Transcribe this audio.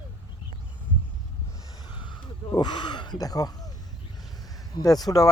উফ, দেখো। ছোট।